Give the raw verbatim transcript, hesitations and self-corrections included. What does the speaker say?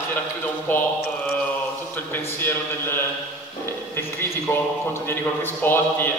Che racchiude un po' eh, tutto il pensiero del, del critico appunto di Enrico Crispolti.